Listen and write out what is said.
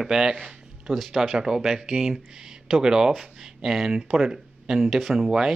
Back to the Startshaft all back again, took it off and put it in different way.